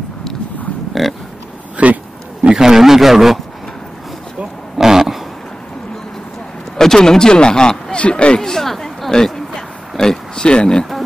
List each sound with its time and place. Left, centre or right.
1.0 s a sound: centre
1.8 s speech: right
2.6 s a man's voice: centre
4.7 s a sound: centre
6.8 s a man's voice: centre; by 8.4 s left
8.4 s speech: centre; by 10.9 s left